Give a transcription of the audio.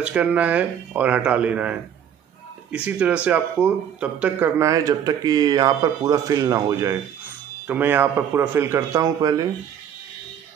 Touch करना है और हटा लेना है। इसी तरह से आपको तब तक करना है जब तक कि यहाँ पर पूरा फिल ना हो जाए। तो मैं यहाँ पर पूरा फिल करता हूँ पहले।